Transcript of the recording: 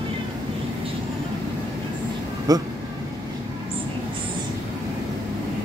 Huh?